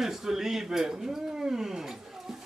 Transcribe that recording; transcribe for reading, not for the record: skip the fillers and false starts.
Du Liebe.